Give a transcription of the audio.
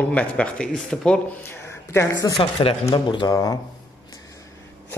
Mətbəxdir, istipol. Bir dəhlizin sağ tərəfində burada.